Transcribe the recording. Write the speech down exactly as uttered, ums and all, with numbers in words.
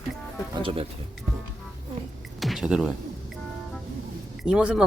안전벨트. 제대로 해. 이 모습만.